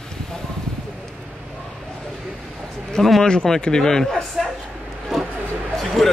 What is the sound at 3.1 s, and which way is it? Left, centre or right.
A man's voice, left.